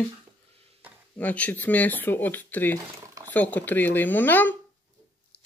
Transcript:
Znači smjesu od 3, sok od 3 limuna.